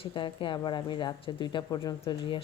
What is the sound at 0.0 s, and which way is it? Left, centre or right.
Speech, left.